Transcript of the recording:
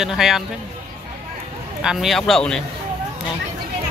Hay ăn thế. Ăn với ốc đậu này. Ngon.